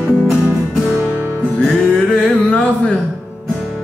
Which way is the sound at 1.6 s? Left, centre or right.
Centre.